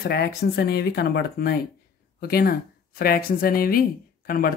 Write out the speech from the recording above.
Fractions అనేవి కనబడుతున్నాయి. ఓకేనా, ఫ్రాక్షన్స్ అనేవి కనబడుతున్నాయి.